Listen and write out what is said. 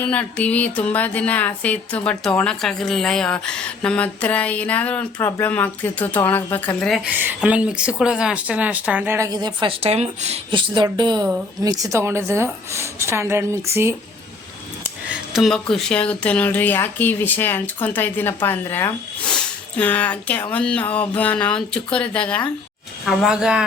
TV ತುಂಬ ದಿನ ಆಸೆ ಇತ್ತು, ಬಟ್ ತೊಗೊಳಕ್ಕಾಗಿರಲಿಲ್ಲ. ನಮ್ಮ ಹತ್ರ ಏನಾದರೂ ಒಂದು ಪ್ರಾಬ್ಲಮ್ ಆಗ್ತಿತ್ತು ತೊಗೊಳಕ್. ಆಮೇಲೆ ಮಿಕ್ಸಿ ಕೂಡ ಅಷ್ಟೇ ಸ್ಟ್ಯಾಂಡರ್ಡ್ ಆಗಿದೆ. ಫಸ್ಟ್ ಟೈಮ್ ಇಷ್ಟು ದೊಡ್ಡ ಮಿಕ್ಸಿ ತೊಗೊಂಡಿದ್ದು, ಸ್ಟ್ಯಾಂಡರ್ಡ್ ಮಿಕ್ಸಿ. ತುಂಬ ಖುಷಿಯಾಗುತ್ತೆ ನೋಡಿರಿ. ಯಾಕೆ ಈ ವಿಷಯ ಹಂಚ್ಕೊತಾ ಇದ್ದೀನಪ್ಪ ಅಂದ್ರೆ, ಒಬ್ಬ ನಾವೊಂದು ಚಿಕ್ಕವರಿದ್ದಾಗ ಅವಾಗ.